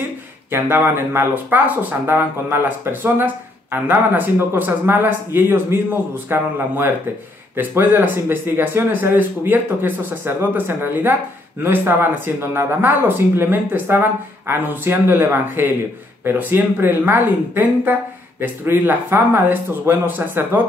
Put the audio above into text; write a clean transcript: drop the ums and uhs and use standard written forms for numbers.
Que andaban en malos pasos, andaban con malas personas, andaban haciendo cosas malas y ellos mismos buscaron la muerte. Después de las investigaciones se ha descubierto que estos sacerdotes en realidad no estaban haciendo nada malo, simplemente estaban anunciando el evangelio. Pero siempre el mal intenta destruir la fama de estos buenos sacerdotes.